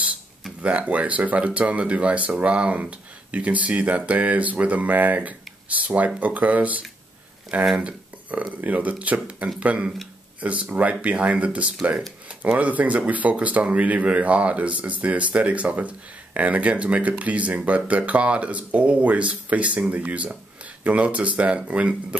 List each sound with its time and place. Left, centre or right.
0.6 s speech: right